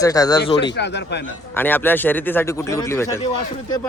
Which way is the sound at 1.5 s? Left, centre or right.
Centre.